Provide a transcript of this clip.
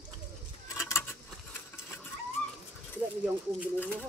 Leh yong um dulu.